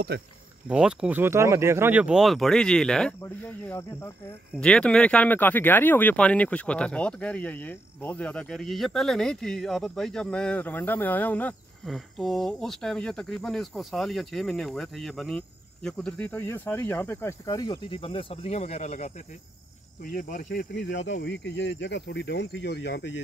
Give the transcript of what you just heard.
बहुत खूबसूरत है और मैं देख रहा हूँ ये बहुत बड़ी झील है। बहुत बड़ी है ये, आगे तक है। ये तो मेरे ख्याल में काफ़ी गहरी होगी, जो पानी नहीं खुश्क होता है। बहुत गहरी है ये, बहुत ज़्यादा गहरी है। ये पहले नहीं थी आबिद भाई, जब मैं रवांडा में आया हूँ ना तो उस टाइम ये तकरीबन इसको साल या 6 महीने हुए थे ये बनी। ये कुदरती तो ये सारी यहाँ पे काश्तकारी होती थी, बंदे सब्जियाँ वगैरह लगाते थे। तो ये बारिशें इतनी ज़्यादा हुई कि ये जगह थोड़ी डाउन थी और यहाँ पे ये।